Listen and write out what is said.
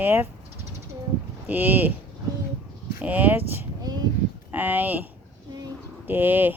F G H I J.